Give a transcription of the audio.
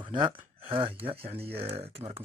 هنا ها هي، يعني كما راكم.